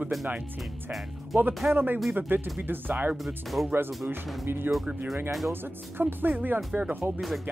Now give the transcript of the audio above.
With the 1910. While the panel may leave a bit to be desired with its low resolution and mediocre viewing angles, it's completely unfair to hold these against.